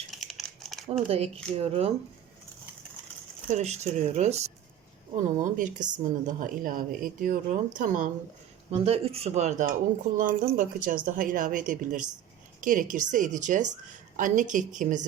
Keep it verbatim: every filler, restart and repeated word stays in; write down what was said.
Onu da ekliyorum. Karıştırıyoruz. Unumun bir kısmını daha ilave ediyorum. Tamamında üç su bardağı un kullandım. Bakacağız, daha ilave edebiliriz. Gerekirse edeceğiz. Anne kekimizi.